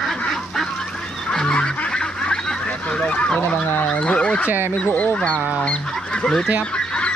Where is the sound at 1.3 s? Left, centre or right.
Centre.